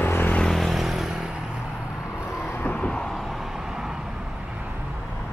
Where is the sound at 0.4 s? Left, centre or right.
Centre.